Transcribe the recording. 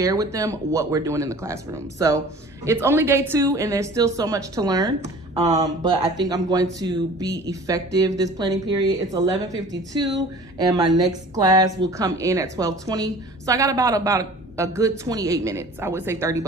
Share with them what we're doing in the classroom. So it's only day 2 and there's still so much to learn. But I think I'm going to be effective this planning period. It's 11:52 and my next class will come in at 12:20. So I got about a good 28 minutes. I would say 30, but